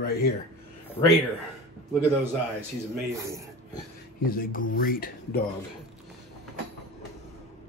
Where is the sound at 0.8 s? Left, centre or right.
Centre.